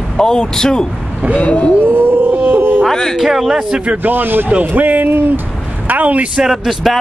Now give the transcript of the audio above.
02. I could care less if you're gone with the wind. I only set up this battle.